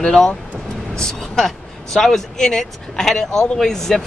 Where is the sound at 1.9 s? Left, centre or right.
Centre.